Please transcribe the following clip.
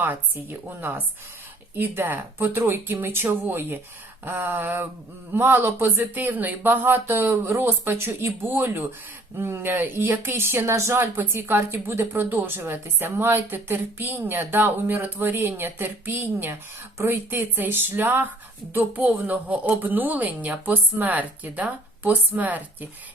У нас іде по тройки мечової, мало позитивної, багато розпачу і болю, і який ще, на жаль, по цій карті буде продовжуватися. Майте терпіння, да, умиротворення, терпіння, пройти цей шлях до повного обнулення по смерті, да, по смерті.